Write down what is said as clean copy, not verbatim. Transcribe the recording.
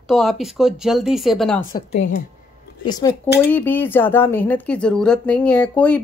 तो आप इसको जल्दी से बना सकते हैं। इसमें कोई भी ज़्यादा मेहनत की ज़रूरत नहीं है, कोई।